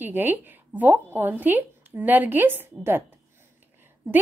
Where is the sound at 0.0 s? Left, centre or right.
Right.